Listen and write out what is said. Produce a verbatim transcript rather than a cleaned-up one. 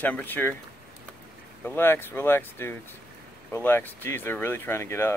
Temperature. Relax, relax, dudes. Relax. Jeez, they're really trying to get out.